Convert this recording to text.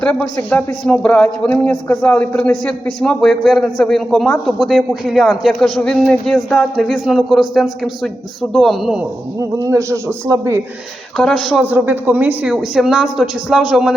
Треба завжди письмо брати. Вони мені сказали, принесіть письмо, бо як вернеться воєнкомат, то буде як ухилянт. Я кажу, він не дієздатний, визнано Коростенським судом. Ну, вони ж слабі. Хорошо, зробіть комісію. 17 числа вже у мене.